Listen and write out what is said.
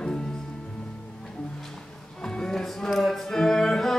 This lets their